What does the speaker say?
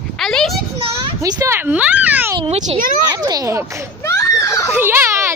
At least we still have mine, which is epic. No! Yeah.